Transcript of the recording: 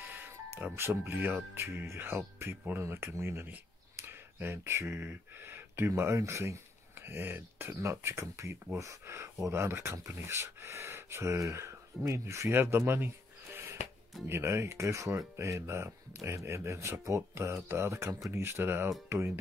I'm simply out to help people in the community and to do my own thing and not to compete with all the other companies. So, I mean, if you have the money, you know, go for it and support the other companies that are out doing.